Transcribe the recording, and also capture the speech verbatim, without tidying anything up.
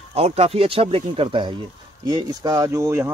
और काफ़ी अच्छा ब्रेकिंग करता है ये। ये इसका जो यहाँ।